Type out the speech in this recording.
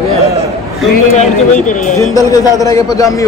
जिंदल के साथ रह के पजामी।